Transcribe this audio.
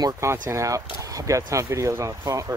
More content out. I've got a ton of videos on the phone or